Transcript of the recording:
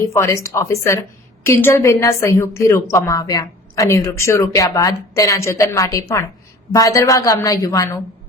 Forest officer કિંજલબેનના સહયોગથી રોપવામાં આવ્યા અને વૃક્ષો રોપ્યા બાદ તેના જતન માટે પણ ભાદરવા ગામના યુવાનો.